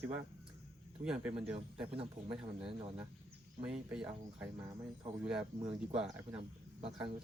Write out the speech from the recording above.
คิดว่า ทุกอย่างเป็นเหมือนเดิม แต่ผู้นำพงไม่ทำแบบนั้นแน่นอนนะ ไม่ไปเอาของใครมาไม่เขาดูแลเมืองดีกว่าไอ้ผู้นำบางครั้ง